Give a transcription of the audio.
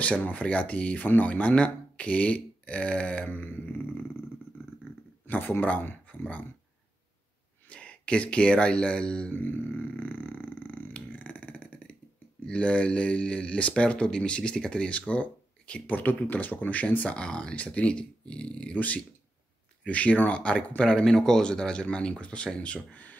Si erano fregati von Neumann che no, von Braun, che era l'esperto di missilistica tedesco che portò tutta la sua conoscenza agli Stati Uniti. I russi riuscirono a recuperare meno cose dalla Germania in questo senso.